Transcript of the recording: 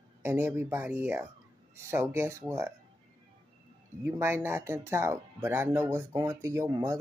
and everybody else. So guess what? You might not can talk, but I know what's going through your mother.